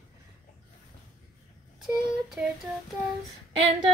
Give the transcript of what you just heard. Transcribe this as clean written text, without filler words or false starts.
Two turtle doves. And a